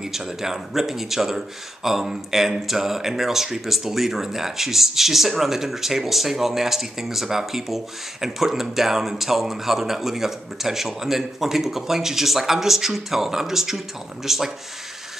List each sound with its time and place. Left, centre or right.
0.0 s speech: centre